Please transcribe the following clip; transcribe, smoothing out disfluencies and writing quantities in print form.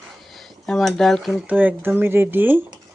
আমার ডাল কিন্তু একদমই রেডি।